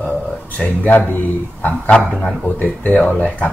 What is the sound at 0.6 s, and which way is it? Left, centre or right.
Speech, left.